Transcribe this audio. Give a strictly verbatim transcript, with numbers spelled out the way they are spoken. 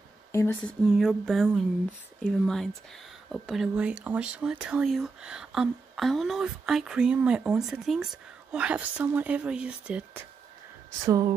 It messes in your bones, even mine. Oh, by the way, I just want to tell you, um, I don't know if I create my own settings or have someone ever used it. So.